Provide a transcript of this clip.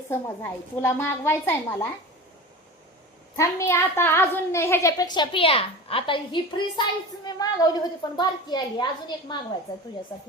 समज आहे तुला मागवायचं आहे मला. थांब, मी आता अजून ह्याच्यापेक्षा पिया, आता ही फ्री साईज मी मागवली होती पण बारकी आली. अजून एक मागवायचा आहे तुझ्यासाठी.